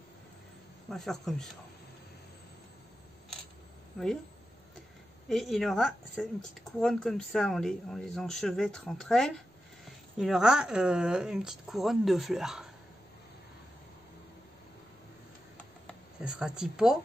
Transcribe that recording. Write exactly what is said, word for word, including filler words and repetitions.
On va faire comme ça. Vous voyez? Et il aura une petite couronne comme ça, on les, on les enchevêtre entre elles. Il aura euh, une petite couronne de fleurs. Ça sera tipo.